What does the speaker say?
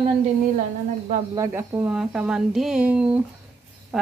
Naman din nila na nagbablog ako, mga kamanding.